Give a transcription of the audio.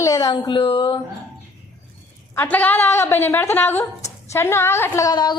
లేదు అంకులు, అట్లా కాదు, ఆగు అబ్బాయి, నేను పెడతా నాగు. షన్ను ఆగు, అట్లా కాదు ఆగు.